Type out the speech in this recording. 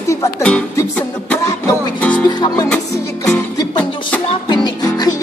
Die wat in diep sinne praat nou. Ek spieg ammunisie, ek is diep in jou slaap en ek gee.